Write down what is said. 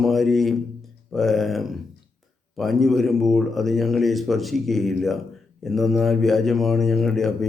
മഹാമാരി പാഞ്ഞു വരുമ്പോൾ അത് ഞങ്ങളെ സ്പർശിക്കുകയില്ല. എന്തെന്നാൽ വ്യാജമാണ് ഞങ്ങളുടെ.